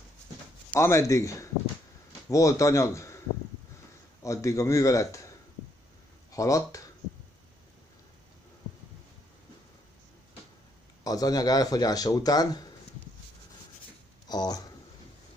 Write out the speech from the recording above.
Ameddig volt anyag, addig a művelet haladt. Az anyag elfogyása után a